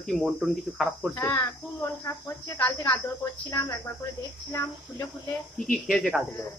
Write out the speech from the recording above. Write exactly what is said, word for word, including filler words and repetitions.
কি মন টন কিছু খারাপ করছে? হ্যাঁ, খুব মন খারাপ করছে। কাল থেকে আদর করছিলাম, একবার করে দেখছিলাম খুলে খুলে। কি কি খেয়েছে কাল থেকে?